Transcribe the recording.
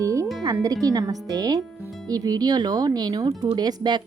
అందరికీ నమస్తే. ఈ వీడియోలో నేను 2 డేస్ బ్యాక్.